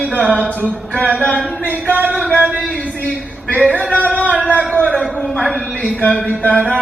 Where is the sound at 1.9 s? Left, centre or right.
Right.